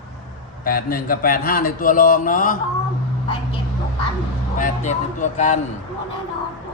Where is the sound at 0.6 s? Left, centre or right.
Left.